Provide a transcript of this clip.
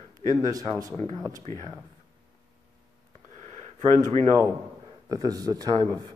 in this house on God's behalf. Friends, we know that this is a time of